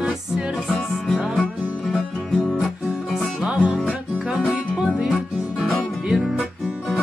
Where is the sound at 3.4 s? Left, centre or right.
Right.